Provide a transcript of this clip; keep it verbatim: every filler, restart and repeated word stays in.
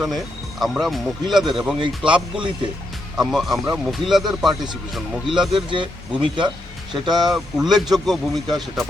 আমরা মহিলাদের এবং এই ক্লাবগুলিতে আম- আমরা মহিলাদের পার্টিসিপেশন, মহিলাদের যে ভূমিকা, সেটা উল্লেখযোগ্য ভূমিকা সেটা।